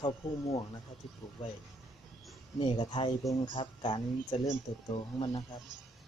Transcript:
ถั่วพูม่วงนะครับ ที่ปลูกไว้ นี่ก็ถ่ายเบิ่งครับ การเจริญเติบโตของมันนะครับ